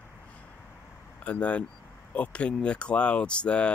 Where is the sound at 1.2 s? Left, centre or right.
Left.